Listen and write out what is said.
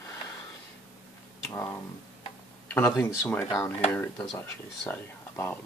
And I think somewhere down here it does actually say about